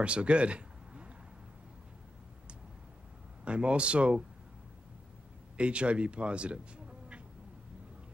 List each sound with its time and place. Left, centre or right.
0.0 s a sound: right
3.4 s speech: right
5.6 s speech: right